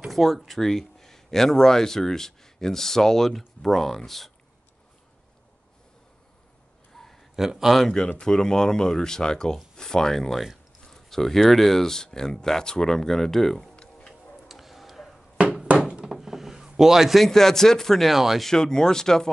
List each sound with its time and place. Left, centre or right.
0.1 s speech: centre
6.9 s a sound: centre
7.3 s a man's voice: centre
8.2 s speech: centre
14.5 s tick-tock: centre
15.7 s a sound: right
16.1 s a sound: centre
17.2 s speech: centre
18.1 s speech: centre
18.4 s speech: centre